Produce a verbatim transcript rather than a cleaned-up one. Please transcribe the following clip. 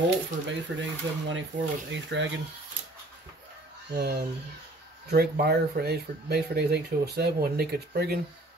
Bolt for Base for Days seven one eight four with Ace Dragon. Um, Drake Beyer for Ace for Base for Days eight two oh seven with Naked Spriggan.